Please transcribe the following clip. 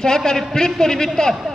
सहकारी पीडितको निमित्त।